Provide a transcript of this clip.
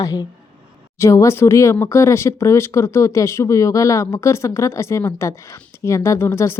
आहे. जेव्हा सूर्य मकर राशीत प्रवेश करतो त्या शुभ योगाला मकर संक्रांत असे म्हणतात. यंदा 2000.